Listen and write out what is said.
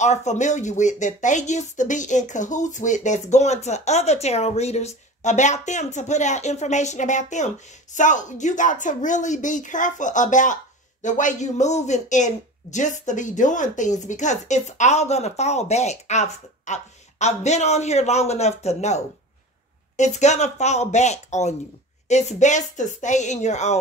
are familiar with, that they used to be in cahoots with, that's going to other tarot readers about them to put out information about them. So you got to really be careful about the way you move and just to be doing things, because it's all going to fall back. I've been on here long enough to know it's going to fall back on you. It's best to stay in your own.